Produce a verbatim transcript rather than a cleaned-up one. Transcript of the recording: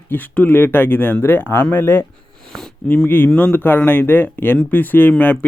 ಇಷ್ಟು ಲೇಟ್ ಆಗಿದೆ ಅಂದರೆ, ಆಮೇಲೆ ನಿಮಗೆ ಇನ್ನೊಂದು ಕಾರಣ ಇದೆ. N P C I mapping.